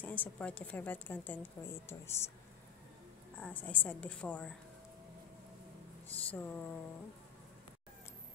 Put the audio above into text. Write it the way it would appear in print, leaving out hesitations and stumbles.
And support your favorite content creators, as I said before. So.